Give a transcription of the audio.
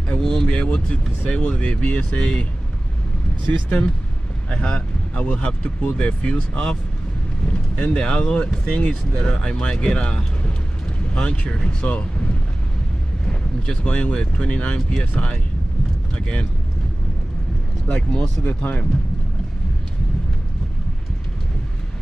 I won't be able to disable the VSA system. I will have to pull the fuse off. And the other thing is that I might get a puncture, so I'm just going with 29 psi again, like most of the time.